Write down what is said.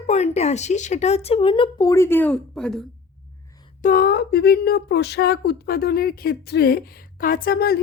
পয়েন্টে আসি, সেটা হচ্ছে বিভিন্ন পরিধেয় উৎপাদন। তো বিভিন্ন পোশাক উৎপাদনের ক্ষেত্রে কাঁচামাল।